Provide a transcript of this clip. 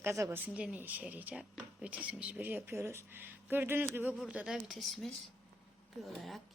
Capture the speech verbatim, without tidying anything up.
Gaza basınca ne işe yarayacak? Vitesimizi bir yapıyoruz. Gördüğünüz gibi burada da vitesimiz bir olarak.